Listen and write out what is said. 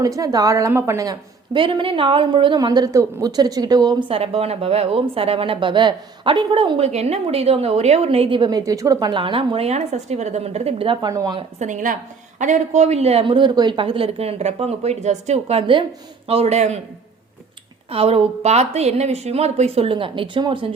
தோணுச்சுன்னா தாராளமாக பண்ணுங்க. வெறுமனே நாள் முழுவதும் மந்திரத்தை உச்சரிச்சுக்கிட்டு ஓம் சரவண பவ, ஓம் சரவண பவ அப்படின்னு கூட உங்களுக்கு என்ன முடியுதோ அங்கே ஒரே ஒரு நெய் தீபம் ஏற்றி வச்சு கூட பண்ணலாம். ஆனால் முறையான சஷ்டி விரதம்ன்றது இப்படி தான் பண்ணுவாங்க, சரிங்களா? அதே மாதிரி கோவிலில் முருகர் கோயில் பக்கத்தில் இருக்குன்றப்போ அங்கே போயிட்டு ஜஸ்ட்டு உட்காந்து அவரை பார்த்து என்ன விஷயமோ அதை போய் சொல்லுங்கள். நிச்சயமாக அவர் செஞ்சு.